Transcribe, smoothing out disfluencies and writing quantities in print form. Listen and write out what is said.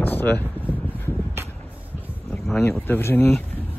To je normálně otevřený.